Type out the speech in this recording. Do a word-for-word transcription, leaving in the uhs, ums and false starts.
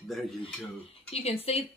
There you go. You can see.